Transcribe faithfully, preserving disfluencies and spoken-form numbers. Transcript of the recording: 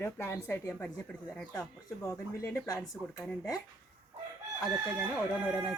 ഓരോ പ്ലാന്റ്സ് ആയിട്ട് ഞാൻ പരിചയപ്പെടുത്തി തരാം കേട്ടോ. കുറച്ച് ബോഗൻവില്ലേന്റെ പ്ലാന്റ്സ് കൊടുക്കാനുണ്ട്. അതൊക്കെ ഞാൻ ഓരോന്നോരോന്നായിട്ട്.